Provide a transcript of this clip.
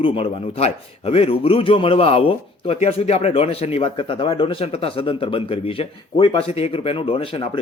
મળવાનું થાય. હવે રૂબરૂ જો મળવા આવો તો અત્યાર સુધી આપણે ડોનેશનની વાત કરતા હતા. હવે ડોનેશન પ્રથા સદંતર બંધ કરવી છે. કોઈ પાસેથી 1 રૂપિયાનું ડોનેશન આપણે.